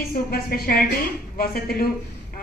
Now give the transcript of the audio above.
Super speciality వసతులు.